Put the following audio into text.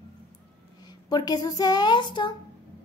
¿Por qué sucede esto?